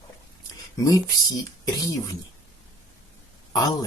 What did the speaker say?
Ми всі рівні. Але